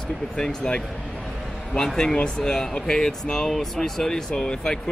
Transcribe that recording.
Stupid things like one thing was okay, it's now 3:30, so if I quit.